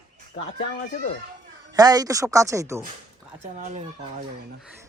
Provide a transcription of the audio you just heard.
কাঁচা আম আছে তো? হ্যাঁ, এই তো সব কাঁচাই তো। কাঁচা না হলে পাওয়া যাবে না।